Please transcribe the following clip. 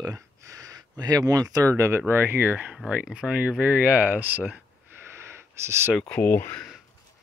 So we have 1/3 of it right here, right in front of your very eyes. So this is so cool.